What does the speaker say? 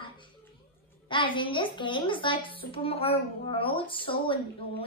Guys, in this game, it's like Super Mario World, so annoying.